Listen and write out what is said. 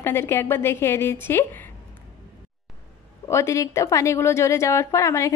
আপনাদেরকে একবার দেখিয়ে দিচ্ছি। অতিরিক্ত পানিগুলো ঝরে যাওয়ার পর আমার এখানে।